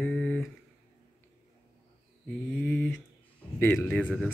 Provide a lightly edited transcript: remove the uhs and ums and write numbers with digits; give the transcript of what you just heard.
E beleza, deu.